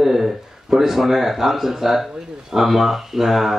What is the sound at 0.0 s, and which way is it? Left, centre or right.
Speech, centre.